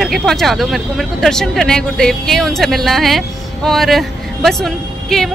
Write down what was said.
करके पहुंचा दो मेरे को दर्शन करने हैं गुरुदेव के, उनसे मिलना है और बस उनके।